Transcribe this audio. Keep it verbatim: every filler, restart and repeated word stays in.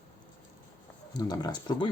No dobra, spróbujmy.